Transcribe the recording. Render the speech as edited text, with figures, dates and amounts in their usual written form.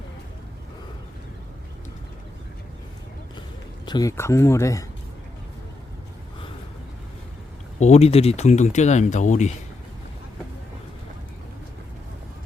저기 강물에 오리들이 둥둥 뛰어다닙니다. 오리.